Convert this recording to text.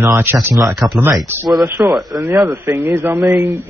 And I are chatting like a couple of mates. Well, that's right. And the other thing is, I mean,